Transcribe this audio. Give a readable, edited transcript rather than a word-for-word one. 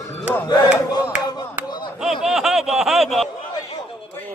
هبا هبا هبا.